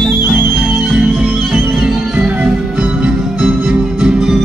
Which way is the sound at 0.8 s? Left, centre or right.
Centre.